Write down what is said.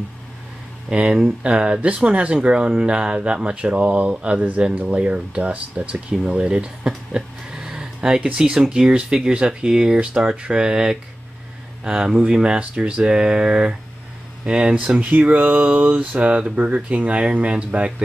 And this one hasn't grown that much at all, other than the layer of dust that's accumulated. I can see some Gears figures up here, Star Trek, Movie Masters there, and some heroes, the Burger King Iron Man's back